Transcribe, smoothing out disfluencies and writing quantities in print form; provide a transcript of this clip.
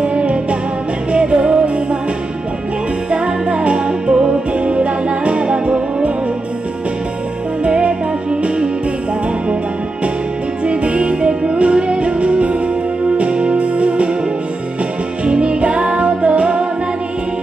た。だけど今わかったんだ、僕らならもう疲れた日々がほら導いてくれる。君が大人に。